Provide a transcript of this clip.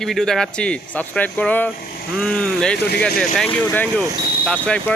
Video দেখাচ্ছি, subscribe করো। এই তো ঠিক আছে, thank you, thank you. Subscribe করো।